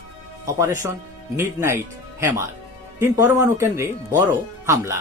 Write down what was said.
Operation midnight hammer, তিন পরমাণু কেন্দ্রে বড় হামলা।